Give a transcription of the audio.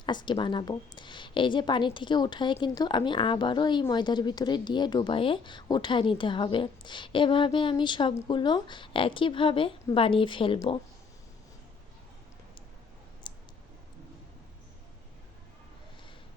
আজকে বানাবো। এই যে পানি থেকে উঠায় কিন্তু আমি আবারও এই ময়দার ভিতরে দিয়ে ডুবাইয়ে উঠায় নিতে হবে। এভাবে আমি সবগুলো একইভাবে বানিয়ে ফেলবো।